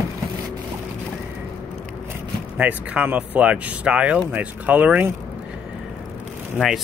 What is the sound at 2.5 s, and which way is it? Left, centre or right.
Speech, centre.